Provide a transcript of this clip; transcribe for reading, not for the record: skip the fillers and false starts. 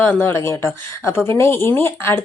വന്നു തുടങ്ങി കേട്ടോ. അപ്പോൾ പിന്നെ ഇനി അടുത്ത